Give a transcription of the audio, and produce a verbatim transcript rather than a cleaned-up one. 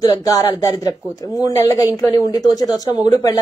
గారాల దరిద్రపు కూతురు. మూడు నెలలుగా ఇంట్లోనే ఉండి తోచి తోచక మొగుడు పెళ్ళ.